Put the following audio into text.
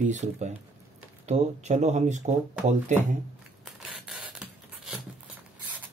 20 रुपये। तो चलो हम इसको खोलते हैं।